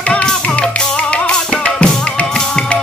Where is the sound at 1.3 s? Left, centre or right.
Left.